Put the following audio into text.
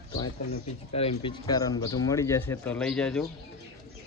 તો અહીં તમને પિચકારી પિચકારા બધું મળી જશે, તો લઈ જાજો.